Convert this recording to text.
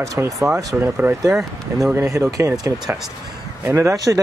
525, so we're going to put it right there, and then we're going to hit okay, and it's going to test. And it actually